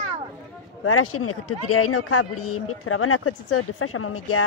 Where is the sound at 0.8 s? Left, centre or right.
Left.